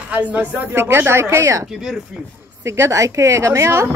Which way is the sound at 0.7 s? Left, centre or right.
Right.